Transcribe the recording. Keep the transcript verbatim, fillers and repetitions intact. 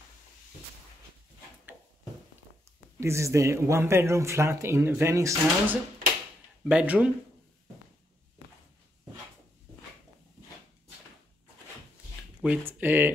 This is the one bedroom flat in Venice House, bedroom with a